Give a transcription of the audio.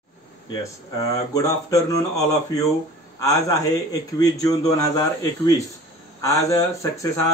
Yes, good afternoon all of you. आज आहे 21 जून 2021. आज सक्सेस हा.